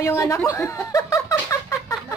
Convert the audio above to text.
Yung anak ko.